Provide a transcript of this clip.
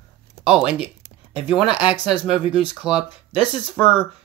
Oh, and if you want to access Movie Goose Club, this is for